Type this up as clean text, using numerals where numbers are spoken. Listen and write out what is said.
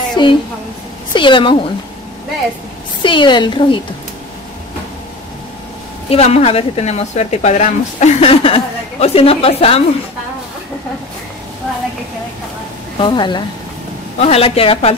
Sí. Sí, llevemos uno. ¿De este? Sí, del rojito. Y vamos a ver si tenemos suerte y cuadramos. O si nos pasamos. Ojalá que quede cabal. Ojalá. Ojalá que haga falta.